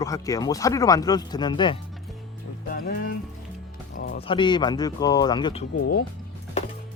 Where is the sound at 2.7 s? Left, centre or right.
Left.